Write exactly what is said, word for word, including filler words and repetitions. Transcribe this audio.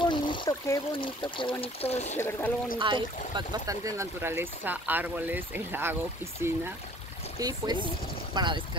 Bonito, qué bonito, qué bonito, es de verdad lo bonito. Hay bastante naturaleza, árboles, el lago, piscina y pues sí, para descansar.